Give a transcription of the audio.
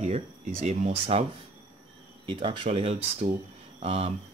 Here is a must-have. It actually helps to